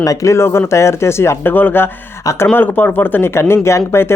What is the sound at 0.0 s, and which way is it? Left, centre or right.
Speech, left.